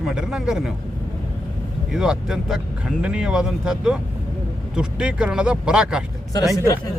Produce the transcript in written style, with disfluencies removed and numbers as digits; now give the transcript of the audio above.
ಮಾಡ್ರಿ ನಂಗಾರೆ ನೀವು. ಇದು ಅತ್ಯಂತ ಖಂಡನೀಯವಾದಂಥದ್ದು, ತುಷ್ಟೀಕರಣದ ಪರಾಕಾಷ್ಠೆ.